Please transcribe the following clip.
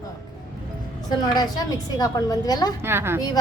So ನೋಡಾಶ, ಮಿಕ್ಸಿಗೆ ಹಾಕೊಂಡು ಬಂದ್ವಲ್ಲ. ಹಾಂ ಹಾಂ. ಇವಾಗ.